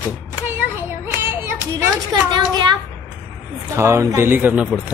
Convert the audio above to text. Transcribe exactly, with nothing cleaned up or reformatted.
तो hello hello hello रोज करते होंगे आप? हाँ, डेली करना पड़ता है।